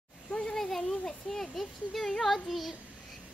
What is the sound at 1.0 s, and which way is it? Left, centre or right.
A child's voice, centre.